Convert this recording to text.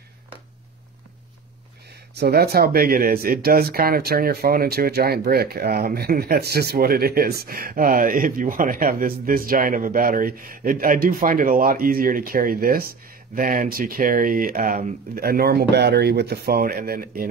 So that's how big it is. It does kind of turn your phone into a giant brick, and that's just what it is if you want to have this giant of a battery. I do find it a lot easier to carry this than to carry a normal battery with the phone and then